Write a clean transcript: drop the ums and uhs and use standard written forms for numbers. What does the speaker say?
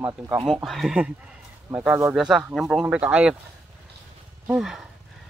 Sama tim kamu. Mereka luar biasa, nyemplung sampai ke air.